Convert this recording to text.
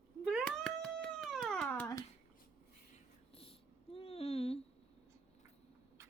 Bra!